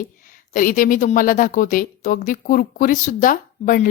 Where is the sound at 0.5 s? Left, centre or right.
Left.